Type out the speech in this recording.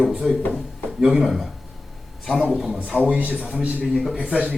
써있고 여기는 얼마? 4만 곱하면 4, 5, 20, 4, 30이니까 140.